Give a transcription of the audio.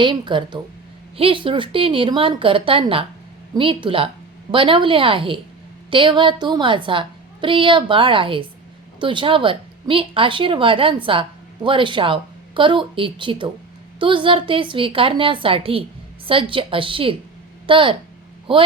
प्रेम करतो. ही सृष्टी निर्माण करताना मी तुला बनवले आहे, तेव्हा तू माझा प्रिय बाळ आहेस. तुझ्यावर मी आशीर्वादांचा वर्षाव करू इच्छितो. तू जर ते स्वीकारण्यासाठी सज्ज असशील तर. होय.